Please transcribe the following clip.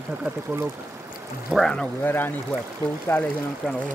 Zacatecoluca. Bueno, gran hijo de puta, le dijeron que no.